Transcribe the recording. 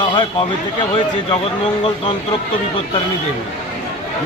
হয় কবে থেকে হয়েছে জগৎমঙ্গল তন্ত্রোক্ত বিপত্তারিণী দেবী।